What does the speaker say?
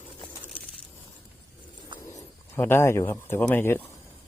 พอได้อยู่ครับ แต่ว่าไม่เยอะ